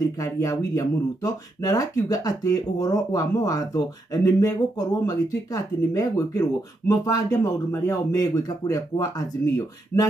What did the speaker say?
Thirikari ya William Ruto, na arakiuga atĩ ũhoro wa mawatho nĩ megũkorwo magĩtuĩka atĩ nĩ megwĩkĩrwo mabange maũndũ marĩa o megwĩka kũrĩa kwa Azimio na.